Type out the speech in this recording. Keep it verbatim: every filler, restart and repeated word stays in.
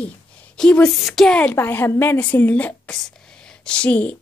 He was scared by her menacing looks. She